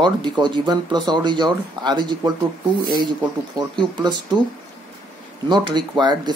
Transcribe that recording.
Odd because even plus odd is odd. R is equal to 2, A is equal to 4q plus 2, not required.